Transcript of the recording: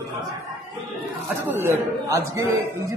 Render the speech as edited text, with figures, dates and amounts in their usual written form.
আচ্ছা, তো আজকে এই যে